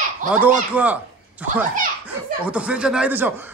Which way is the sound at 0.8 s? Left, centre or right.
Centre.